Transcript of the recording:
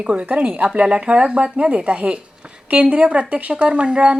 कुलकर्णी आपल्याला ठळक बातम्या देत आहे. केंद्रीय प्रत्यक्ष कर मंडळानं.